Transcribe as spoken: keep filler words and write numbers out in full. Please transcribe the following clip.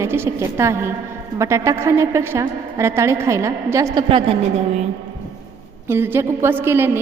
शक्यता आहे. बटाटा खाण्यापेक्षा रताळे खायला जास्त प्राधान्य द्यावे. निर्जल उपवास केल्याने.